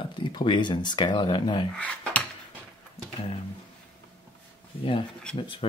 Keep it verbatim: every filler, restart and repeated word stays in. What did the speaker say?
He probably is in scale, I don't know. Um, but yeah, looks very